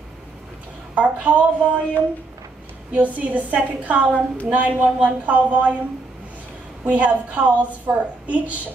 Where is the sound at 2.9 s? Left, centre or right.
Right.